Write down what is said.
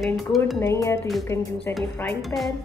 And good, नहीं है तो you can use any frying pan.